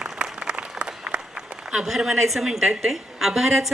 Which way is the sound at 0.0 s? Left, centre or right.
Centre.